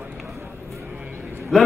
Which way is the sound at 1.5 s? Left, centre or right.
Centre.